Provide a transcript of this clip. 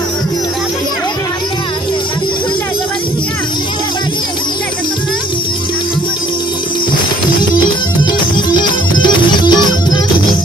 (no speech)